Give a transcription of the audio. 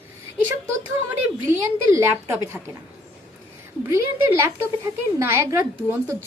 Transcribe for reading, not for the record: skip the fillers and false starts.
এসব তথ্য আমাদের ব্রিলিয়ান্টদের ল্যাপটপে থাকে না। ব্রিলিয়ান্টদের ল্যাপটপে থাকে নায়াগ্রার দুরন্ত।